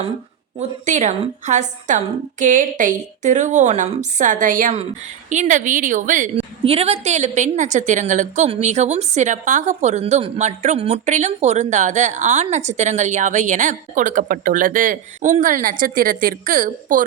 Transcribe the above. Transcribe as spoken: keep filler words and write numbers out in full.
உத்திரம், ஹஸ்தம், கேட்டை, திருவோணம், சதயம். இந்த வீடியோவில் இருபத்தேழு பெண் நட்சத்திரங்களுக்கும் மிகவும் சிறப்பாக பொருந்தும் மற்றும் முற்றிலும் பொருந்தாத ஆண் நட்சத்திரங்கள் யாவை என கொடுக்கப்பட்டுள்ளது. உங்கள் நட்சத்திரத்திற்கு.